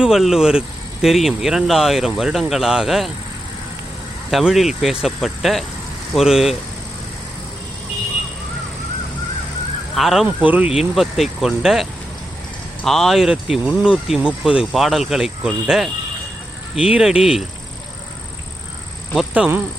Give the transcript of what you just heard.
திருவள்ளுவர் தெரியும். 2000 வருடங்களாக தமிழில் பேசப்பட்ட ஒரு அறம் பொருள் இன்பத்தை கொண்ட 1330 பாடல்களை கொண்ட ஈரடி மொத்தம்.